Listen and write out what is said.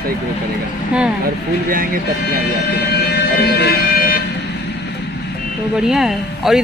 सही ग्रो करेगा। और फूल भी आएंगे, पत्तियां भी आती रहेंगी, हरे भरे। तो बढ़िया है। और।